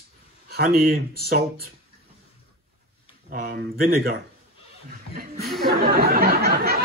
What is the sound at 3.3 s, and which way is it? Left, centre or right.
Speech, right.